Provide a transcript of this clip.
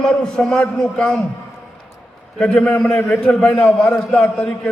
મારું સમાજનું કામ કે જે મેં મને વિઠ્ઠલભાઈના વારસદાર તરીકે.